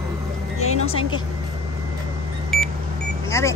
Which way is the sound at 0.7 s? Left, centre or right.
Left.